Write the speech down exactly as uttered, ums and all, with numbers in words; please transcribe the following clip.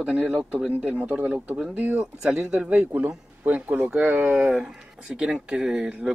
Tener el auto prendido, el motor del auto prendido, salir del vehículo. Pueden colocar, si quieren que lo